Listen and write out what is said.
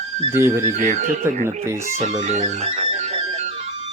ದೇವರಿಗೆ ಕೃತಜ್ಞತೆ ಸಲ್ಲಲಿ.